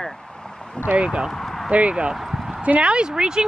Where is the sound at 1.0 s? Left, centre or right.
Right.